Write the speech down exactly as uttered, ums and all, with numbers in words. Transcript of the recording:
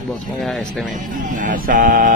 Boss, mga estimate. Nasa